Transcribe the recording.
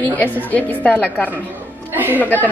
Y aquí está la carne. Eso es lo que tenemos.